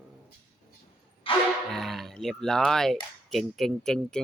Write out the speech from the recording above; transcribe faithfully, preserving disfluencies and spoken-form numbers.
อ่า เรียบร้อย เก่งเก่งเก่งเก่ง.